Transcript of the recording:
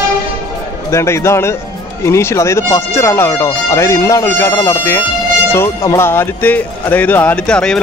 ഇതേണ്ട, ഇതാണ് ഇനീഷ്യൽ, അതായത് ഫസ്റ്റ് റണ്ണാണ് കേട്ടോ. അതായത് ഇന്നാണ് ഉദ്ഘാടനം നടത്തിയത്. സോ നമ്മൾ ആദ്യത്തെ, അതായത് ആദ്യത്തെ അറൈവൽ.